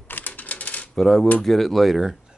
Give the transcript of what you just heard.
But I will get it later.